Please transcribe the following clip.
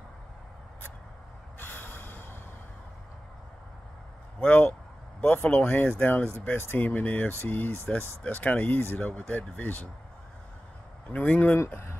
Well, Buffalo, hands down, is the best team in the AFC East. That's kind of easy, though, with that division. New England,